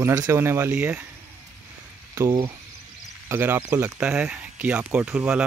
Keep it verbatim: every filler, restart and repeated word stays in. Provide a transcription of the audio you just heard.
हुनर से होने वाली है। तो अगर आपको लगता है कि आपको अठुरवाला।